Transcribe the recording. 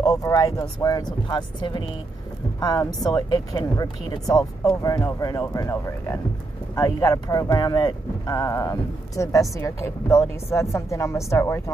Override those words with positivity, so it can repeat itself over and over and over and over again. You got to program it to the best of your capabilities. So that's something I'm going to start working